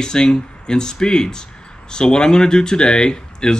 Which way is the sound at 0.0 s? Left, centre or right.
Centre.